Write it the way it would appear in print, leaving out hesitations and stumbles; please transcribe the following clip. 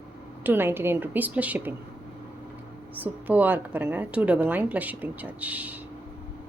₹299 plus shipping. சூப்பராக இருக்குது பாருங்கள். 299 plus shipping charge.